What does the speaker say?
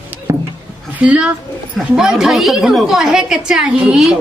ल बैठई कहे के चाही।